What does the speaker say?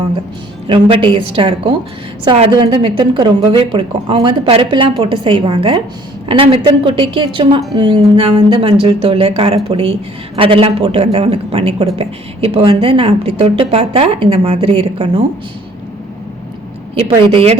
ரொம்ப டேஸ்ட்டாக இருக்கும். ஸோ அது வந்து மித்துனுக்கு ரொம்பவே பிடிக்கும். அவங்க வந்து பருப்புலாம் போட்டு செய்வாங்க. ஆனால் மித்துன் குட்டிக்கு சும்மா நான் வந்து மஞ்சள் தூள், காரப்பொடி அதெல்லாம் போட்டு வந்து அவனுக்கு பண்ணி கொடுப்பேன். இப்போ வந்து நான் அப்படி தொட்டு பார்த்தா இந்த மாதிரி இருக்கணும். இப்போ இதை